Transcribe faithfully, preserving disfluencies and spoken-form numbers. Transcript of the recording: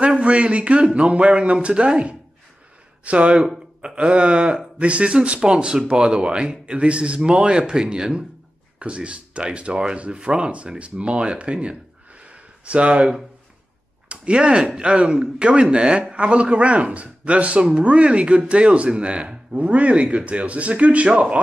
They're really good, and I'm wearing them today. So, uh, this isn't sponsored, by the way. This is my opinion, because it's Dave's Diaries in France, and it's my opinion. So, yeah, um, go in there, have a look around. There's some really good deals in there. Really good deals. It's a good shop.